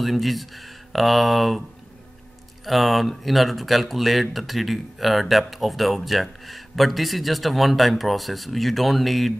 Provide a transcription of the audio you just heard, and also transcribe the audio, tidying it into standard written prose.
Images in order to calculate the 3D depth of the object. But this is just a one-time process. You don't need